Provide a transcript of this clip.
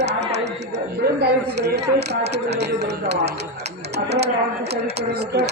8 धावांची, 2 धावांची गरज होते. 6 चेंडूमध्ये 2 धावा. 11 धावांचं समीकरण होतं.